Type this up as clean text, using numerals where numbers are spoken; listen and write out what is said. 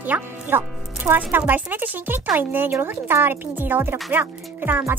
이거 좋아하신다고 말씀해주신 캐릭터에 있는 이런 흑임자 wrapping지 넣어드렸고요. 그 다음.